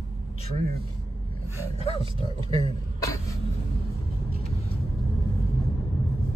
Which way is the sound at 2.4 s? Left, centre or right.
Centre.